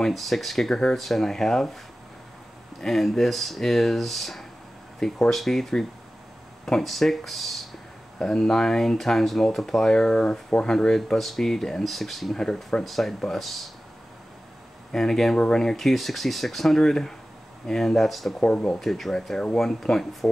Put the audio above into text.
6 gigahertz, and I have. And this is the core speed, 3.6, 9 times multiplier, 400 bus speed, and 1600 front side bus. And again, we're running a Q6600, and that's the core voltage right there, 1.4.